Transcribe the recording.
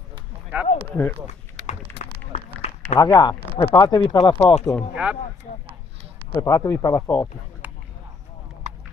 Raga, preparatevi per la foto. Preparatevi per la foto.